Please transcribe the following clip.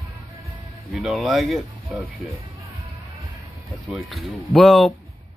If you don't like it, tough shit. That's the way she goes. Well,